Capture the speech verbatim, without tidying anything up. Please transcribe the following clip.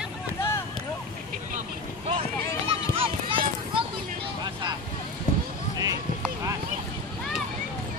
Pasa. Hey, pass.